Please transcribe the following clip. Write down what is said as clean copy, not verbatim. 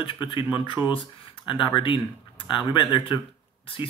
Between Montrose and Aberdeen. We went there to see